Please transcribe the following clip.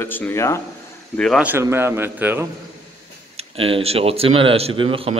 שנייה, דירה של 100 מטר, שרוצים עליה 75.